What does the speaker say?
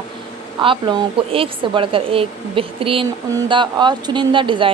आप लोगों को एक से बढ़कर एक बेहतरीन, उम्दा और चुनिंदा डिज़ाइन।